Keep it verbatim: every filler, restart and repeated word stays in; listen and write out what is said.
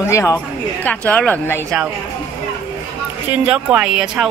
總之可隔咗一輪嚟就轉咗季嘅秋。